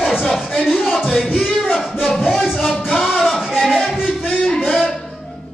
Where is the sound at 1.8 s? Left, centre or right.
Centre.